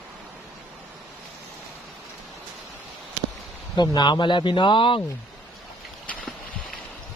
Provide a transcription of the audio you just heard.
ลมหนาวมาแล้วพี่น้อง